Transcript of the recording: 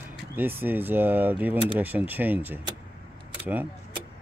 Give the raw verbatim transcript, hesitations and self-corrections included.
This is a ribbon direction change. This one.